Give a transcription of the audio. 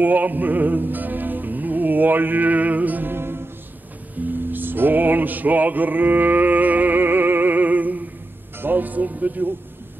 Amén, nu ayes, son chagrin. Dans son.